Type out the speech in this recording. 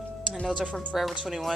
And those are from Forever 21.